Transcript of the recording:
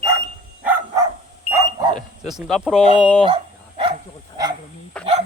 이제 됐습니다. 앞으로.